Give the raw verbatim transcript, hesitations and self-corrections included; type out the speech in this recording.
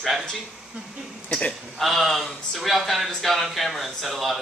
Strategy. Um, so we all kind of just got on camera and said a lot of.